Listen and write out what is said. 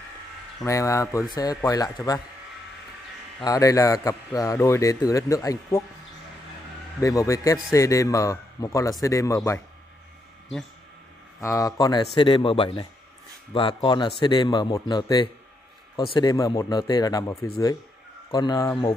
Hôm nay Tuấn sẽ quay lại cho bác. Đây là cặp đôi đến từ đất nước Anh Quốc, BMW CDM, một con là CDM7 nhé. Con này CDM7 này và con là CDM1NT. Con CDM1NT là nằm ở phía dưới. Con màu.